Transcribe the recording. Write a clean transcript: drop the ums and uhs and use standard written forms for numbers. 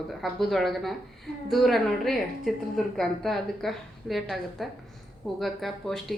ಹಬ್ಬದೊಳಗನ ದೂರ ನೋಡ್ರಿ ಚಿತ್ರದುರ್ಗ ಅಂತ, ಅದಕ್ಕೆ ಲೇಟ್ ಆಗುತ್ತೆ ಹೋಗಕ್ಕೆ. ಪೋಸ್ಟಿಗೆ.